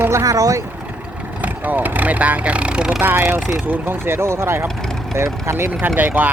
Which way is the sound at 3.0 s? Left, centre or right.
Right.